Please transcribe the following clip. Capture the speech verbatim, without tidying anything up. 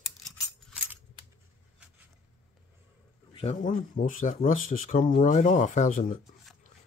There's that one. Most of that rust has come right off, hasn't it?